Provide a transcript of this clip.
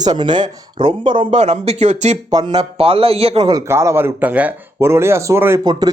சாமின்னு ரொம்ப ரொம்ப நம்பிக்கை வச்சு பண்ண பல இயக்குநர்கள் காலவாரி விட்டாங்க. ஒரு வழியாக சூரரை போற்று.